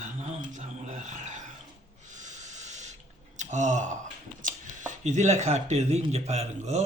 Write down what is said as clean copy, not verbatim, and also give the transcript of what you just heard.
நான் தமிழர். இதில் காட்டுது, இங்கே பாருங்க.